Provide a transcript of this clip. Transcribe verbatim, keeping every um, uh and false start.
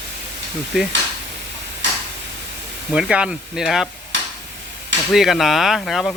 ดูสิ เหมือนกันนี่นะครับ บางซี่กันหนานะครับบาง